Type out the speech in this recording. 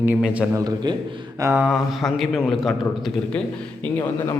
இங்கேயுமே ஜன்னல் இருக்குது. அங்கேயுமே உங்களுக்கு காற்றோட்டத்துக்கு இருக்குது. இங்கே வந்து நம்ம.